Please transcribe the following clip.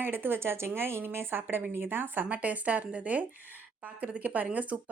எடுத்து வச்சாச்சுங்க. இனிமேல் சாப்பிட வேண்டியதுதான். செம்ம டேஸ்ட்டாக இருந்தது. பார்க்குறதுக்கே பாருங்கள், சூப்பர்.